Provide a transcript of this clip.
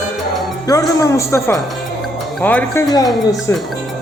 Gördün mü Mustafa? Harika bir yer burası.